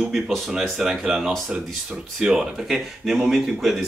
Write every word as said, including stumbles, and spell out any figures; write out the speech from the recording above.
Dubbi possono essere anche la nostra distruzione, perché nel momento in cui ad